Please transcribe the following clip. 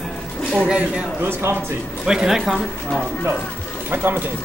Oh, yeah, you can. Let's commentate. Wait, can I comment? No. My commentating.